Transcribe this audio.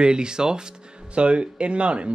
Really soft. So in mountain